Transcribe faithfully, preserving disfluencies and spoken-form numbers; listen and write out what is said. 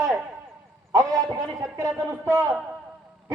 अहो, या ठिकाणी शेतकऱ्याचं नुसतं.